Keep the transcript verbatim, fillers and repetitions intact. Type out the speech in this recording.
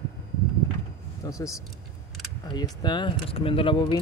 Entonces ahí está, estamos cambiando la bobina.